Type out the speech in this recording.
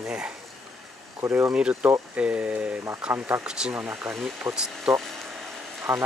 ね。これを見ると、干拓地の中にポツッと花。